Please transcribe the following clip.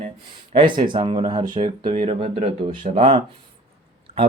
ऐसे सांगून हर्षयुक्त वीरभद्र तोषला.